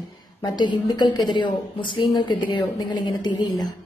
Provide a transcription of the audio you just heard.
മറ്റ് ഹിന്ദുക്കൾക്കെതിരെയോ മുസ്ലിങ്ങൾക്കെതിരെയോ നിങ്ങളിങ്ങനെ തിരിയില്ല.